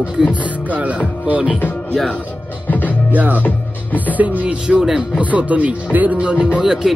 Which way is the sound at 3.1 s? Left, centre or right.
Right.